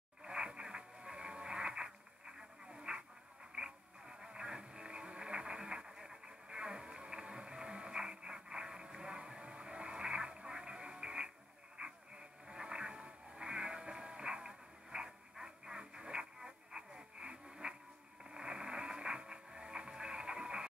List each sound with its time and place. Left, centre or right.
0.2 s radio: centre
5.9 s music: centre
8.0 s a sound: centre
11.8 s radio: right
12.4 s music: right
18.3 s radio: centre